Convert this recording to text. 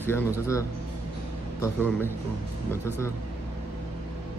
Don César. Está feo en México, don César.